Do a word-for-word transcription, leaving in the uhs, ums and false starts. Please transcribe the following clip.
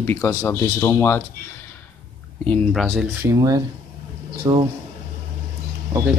Because of this ROMWatch in Brazil firmware. So okay.